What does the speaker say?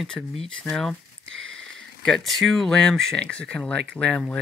Into meat now. Got two lamb shanks. They're kind of like lamb.